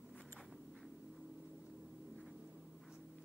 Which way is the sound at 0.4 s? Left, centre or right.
Centre.